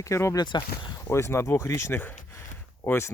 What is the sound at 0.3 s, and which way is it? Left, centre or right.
Speech, left.